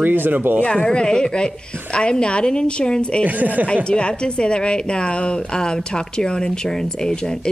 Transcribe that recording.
Reasonable. Yeah, right. I am not an insurance agent. I do have to say that right now. Talk to your own insurance agent.